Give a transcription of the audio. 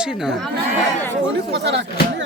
না। উনি কথা রাখেন।